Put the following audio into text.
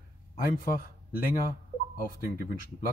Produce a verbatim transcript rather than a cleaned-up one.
Einfach länger auf dem gewünschten Blatt.